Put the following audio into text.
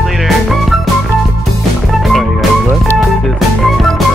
Later. Alright, you guys, look at this panda.